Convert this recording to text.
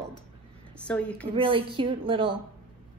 So you can really cute little.